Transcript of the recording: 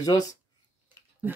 Jos.